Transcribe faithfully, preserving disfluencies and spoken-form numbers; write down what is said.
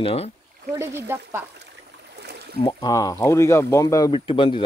ಹುಡುಗಿ ದಪ್ಪ. ಹಾಂ, ಅವ್ರೀಗ ಬಾಂಬೆ ಬಿಟ್ಟು ಬಂದಿದ್ದಾರೆ.